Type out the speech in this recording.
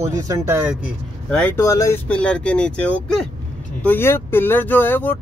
Position tyre की, right वाला इस पिलर के नीचे। ओके, तो ये पिलर जो है वो।